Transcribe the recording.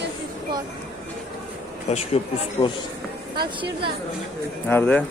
Spor. Taşköprü Spor. Bak şurada. Nerede?